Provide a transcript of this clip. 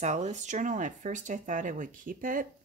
Solace journal. At first I thought I would keep it.